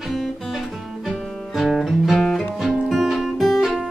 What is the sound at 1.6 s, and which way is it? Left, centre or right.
Music, centre.